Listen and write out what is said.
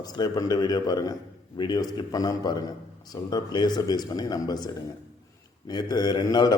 Subscribe பண்ணிட்டு video பாருங்கள். Video skip பண்ணாமல் பாருங்கள். சொல்கிற பிளேஸை பேஸ் பண்ணி நம்பர்ஸ் எடுங்க. நேற்று 2 நாள்.